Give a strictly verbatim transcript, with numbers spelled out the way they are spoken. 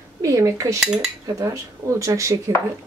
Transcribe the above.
Bir yemek kaşığı kadar olacak şekilde.